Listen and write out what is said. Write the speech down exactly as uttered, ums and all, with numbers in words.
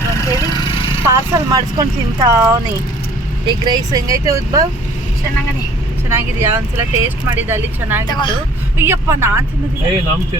ಅಂತೇಳಿ ಪಾರ್ಸಲ್ ಮಾಡಿಸ್ಕೊಂಡು ತಿಂತಾವನಿ. Egg rice ಹೆಂಗೈತೆ ಉದ್ಭವ್? ಚೆನ್ನಾಗದೆ. ಚೆನ್ನಾಗಿದ್ಯಾ? ಒಂದ್ಸಲ ಟೇಸ್ಟ್ ಮಾಡಿದ ಅಲ್ಲಿ ಚೆನ್ನಾಗಿತ್ತು. ಅಯ್ಯಪ್ಪ, ನಾನ್ ತಿನ್ನೋದಿಲ್ಲ. ಏ, ನಮ್.